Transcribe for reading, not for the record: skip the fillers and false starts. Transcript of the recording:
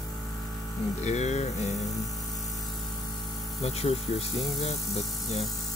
And air, and not sure if you're seeing that, but yeah.